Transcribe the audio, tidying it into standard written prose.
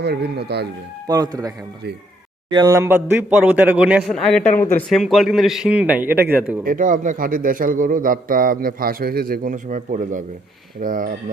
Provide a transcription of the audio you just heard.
ভিন্নতা আসবে। পরবর্তী দেখাই আমরা। জি। সিরিয়াল নাম্বার 2, পরবর্তী একটা গণি আসছেন আগেরটার মতো সেম কোয়ালিটি, কিন্তু শিং নাই, এটা কি জাতের গরু? এটা আপনার খাঁটি দেশাল গরু, দাঁতটা আপনার ফাঁস হয়েছে, যে কোনো সময় পড়ে যাবে। এটা আপনার।